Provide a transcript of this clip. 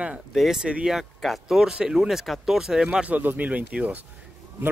De ese día 14, lunes 14 de marzo del 2022. No.